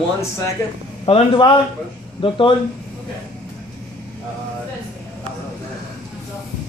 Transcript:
1 second. ¿Para dónde tú vas, doctor?